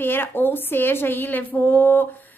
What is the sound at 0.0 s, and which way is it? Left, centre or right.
A woman's voice, left.